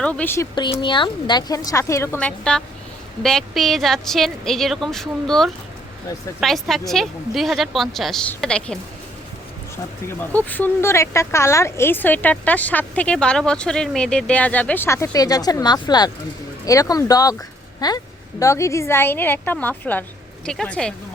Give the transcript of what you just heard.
আরো বেশি প্রিমিয়াম। দেখেন সাথে এরকম একটা ব্যাগ পেয়ে যাচ্ছেন, এই যেরকম সুন্দর। প্রাইস থাকছে 2050। দেখেন খুব সুন্দর একটা কালার। এই সোয়েটারটা 7 থেকে 12 বছরের মেয়েদের দেয়া যাবে। সাথে পেয়ে যাচ্ছেন মাফলার, এরকম ডগ, হ্যাঁ ডগি ডিজাইনের একটা মাফলার, ঠিক আছে।